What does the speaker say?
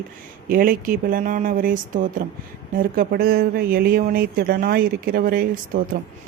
ஏழைக்கு பலனானவரே ஸ்தோத்திரம். நெருக்கப்படுகிற எளியவனை திடனாயிருக்கிறவரே ஸ்தோத்திரம்.